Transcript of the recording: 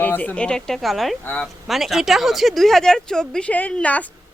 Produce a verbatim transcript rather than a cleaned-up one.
এই যে এটা একটা কালার, মানে এটা হচ্ছে দুই হাজার চব্বিশের লাস্ট।